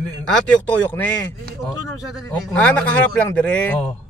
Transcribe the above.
Ah, tuyok-tuyok na eh. Oklo na siya dali. Oklo. Ah, nakaharap lang dire. Oh.